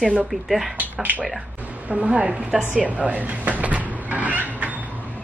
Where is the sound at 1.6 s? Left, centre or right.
Right.